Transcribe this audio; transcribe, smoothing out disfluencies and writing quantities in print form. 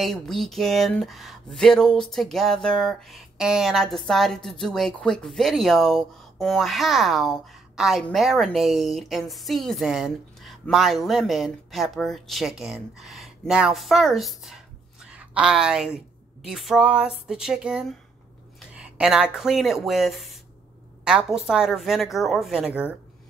Weekend vittles together, and I decided to do a quick video on how I marinate and season my lemon pepper chicken. Now first, I defrost the chicken and I clean it with apple cider vinegar or vinegar.